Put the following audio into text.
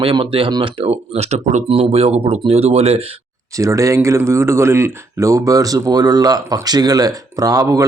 അദ്ദേഹം നഷ്ടപ്പെടുത്തുന്നു, ഉപയോഗപ്പെടുത്തുന്നു. ഇതുപോലെ ചിലരുടെയെങ്കിലും വീടുകളിൽ ലവ് ബേർഡ്സ് പോലുള്ള പക്ഷികളെ, പ്രാവുകളെ.